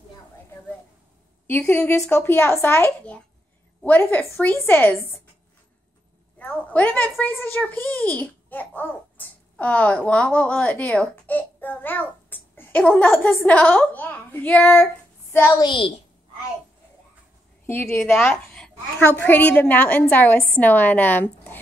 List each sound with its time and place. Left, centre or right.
1.5 s a woman's voice: left
6.3 s a woman's voice: left
15.6 s a child's voice: left
17.6 s a woman's voice: left
18.1 s a woman's voice: centre
18.9 s a woman's voice: left